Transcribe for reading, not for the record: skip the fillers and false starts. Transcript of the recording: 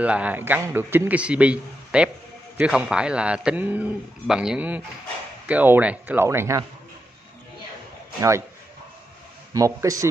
Là gắn được 9 cái CB tép chứ không phải là tính bằng những cái ô này, cái lỗ này ha. Rồi một cái.